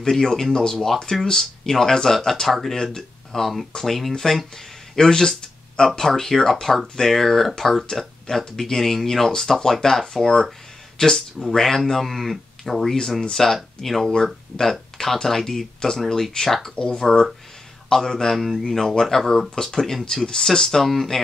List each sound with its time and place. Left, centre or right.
0.0 s speech: centre
4.9 s a sound: centre
5.9 s speech: centre
12.9 s speech: centre
16.7 s speech: left; by 21.2 s centre